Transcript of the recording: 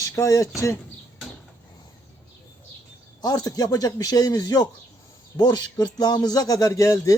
Şikayetçi. Artık yapacak bir şeyimiz yok. Borç gırtlağımıza kadar geldi.